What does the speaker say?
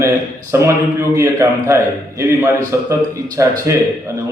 અને સમાજ ઉપયોગી એ કામ થાય એવી મારી સતત ઈચ્છા છે અને.